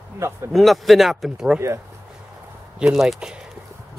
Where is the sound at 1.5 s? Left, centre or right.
Right.